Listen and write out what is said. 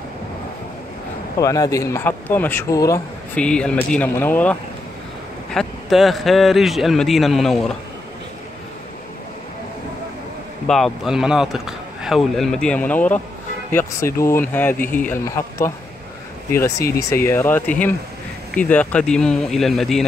طبعا هذه المحطة مشهورة في المدينة المنورة، حتى خارج المدينة المنورة. بعض المناطق حول المدينة المنورة يقصدون هذه المحطة لغسيل سياراتهم إذا قدموا إلى المدينة.